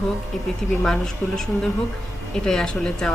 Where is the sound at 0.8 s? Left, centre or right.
Centre.